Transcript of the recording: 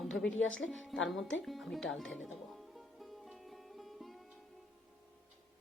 গন্ধ বেরিয়ে আসলে তার মধ্যে আমি ডাল ঢেলে দেবো।